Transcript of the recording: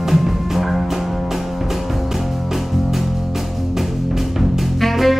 (no speech)